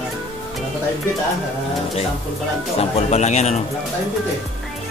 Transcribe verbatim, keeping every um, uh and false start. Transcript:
Wala pa tayong beat ah. Uh, Okay. Sample pa lang to. Sample pa lang yan, ano? Wala pa tayong beat eh.